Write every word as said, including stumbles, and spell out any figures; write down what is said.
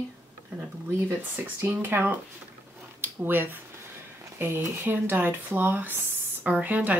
And I believe it's sixteen count with a hand-dyed floss or hand-dyed.